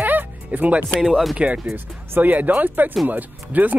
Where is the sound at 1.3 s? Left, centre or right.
Right.